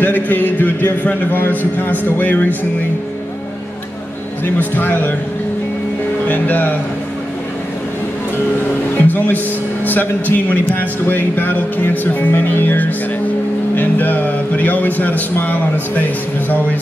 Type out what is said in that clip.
Dedicated to a dear friend of ours who passed away recently. His name was Tyler, and he was only 17 when he passed away. He battled cancer for many years, and but he always had a smile on his face. He was always